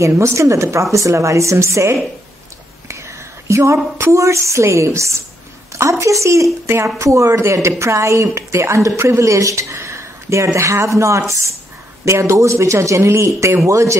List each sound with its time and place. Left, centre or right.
0.0 s a woman's voice: right
3.4 s a woman's voice: right